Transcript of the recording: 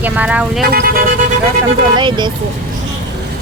કે મારે આવું લેવું છે, ગૌતમ તો લઈ દેશે.